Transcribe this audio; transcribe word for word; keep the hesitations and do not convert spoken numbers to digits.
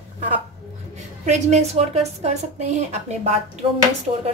आप फ्रिज में स्टोर कर, कर सकते हैं, अपने बाथरूम में स्टोर कर।